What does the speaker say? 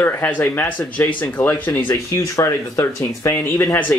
Has a massive Jason collection. He's a huge Friday the 13th fan. Even has a